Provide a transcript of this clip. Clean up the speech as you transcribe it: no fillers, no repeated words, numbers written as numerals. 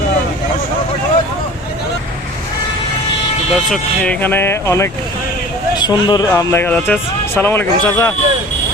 দর্শক, এখানে অনেক সুন্দর আম দেখা যাচ্ছে। সালাম আলাইকুম চাচা।